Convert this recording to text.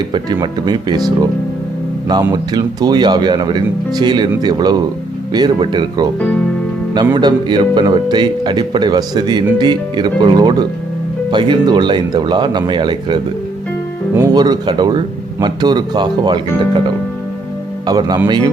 பற்றி மட்டுமே பேசுகிறோம். நாம் முற்றிலும் தூய ஆவியானவரின் செயலிருந்து எவ்வளவு வேறுபட்டிருக்கிறோம். நம்மிடம் இருப்பனவற்றை அடிப்படை வசதியின்றி இருப்பவர்களோடு பகிர்ந்து கொள்ள இந்த விழா நம்மை அழைக்கிறது. மூவொரு கடவுள் மற்றொருக்காக வாழ்கின்ற கடவுள். அவர் நம்மையும்.